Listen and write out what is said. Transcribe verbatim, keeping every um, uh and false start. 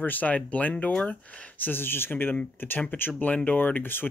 Riverside Blendor. So this is just gonna be the, the temperature blendor to switch.